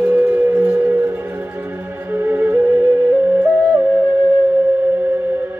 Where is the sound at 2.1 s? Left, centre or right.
Right.